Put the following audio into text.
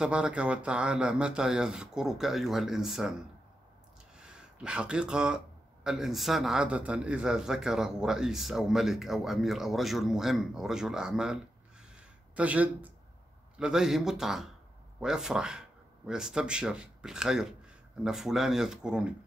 تبارك وتعالى متى يذكرك أيها الإنسان؟ الحقيقة الإنسان عادة إذا ذكره رئيس أو ملك أو أمير أو رجل مهم أو رجل أعمال تجد لديه متعة ويفرح ويستبشر بالخير أن فلان يذكرني.